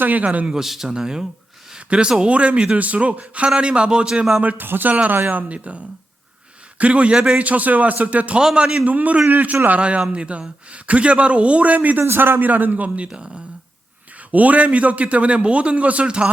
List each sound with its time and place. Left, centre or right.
0.0 s a man's voice: right
0.5 s a man's voice: centre
4.4 s a man's voice: right
8.4 s a man's voice: centre
8.9 s a man's voice: right
12.0 s a man's voice: right
12.4 s a man's voice: right
13.1 s a man's voice: centre
14.3 s a man's voice: right